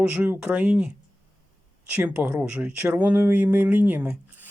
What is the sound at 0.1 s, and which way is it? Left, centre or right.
Speech, right.